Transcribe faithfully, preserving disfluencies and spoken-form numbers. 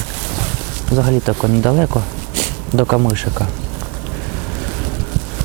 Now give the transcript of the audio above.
Взагалі тако недалеко до камишика.